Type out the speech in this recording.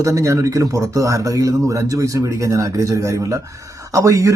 തന്നെ ഞാൻ ഒരിക്കലും പുറത്ത് ആരുടെ കയ്യിൽ നിന്ന് ഒരു 5 പൈസ മേടിക്കാൻ ഞാൻ ആഗ്രഹിച്ച ഒരു കാര്യമല്ല. അപ്പോൾ ഈ ഒരു